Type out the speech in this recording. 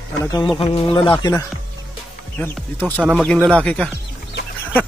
Talagang mukhang lalaki na. Yan, ito, sana maging lalaki ka.